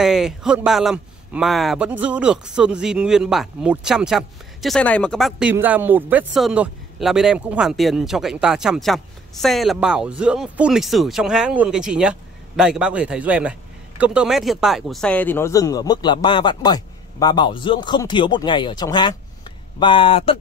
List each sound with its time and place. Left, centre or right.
0.0 s speech: centre